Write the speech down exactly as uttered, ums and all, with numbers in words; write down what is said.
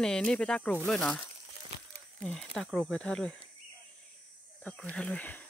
นี่นี่ไปตากรูเลยเนาะ นี่ตากรูไปท่าเลย ตากรูท่าเลย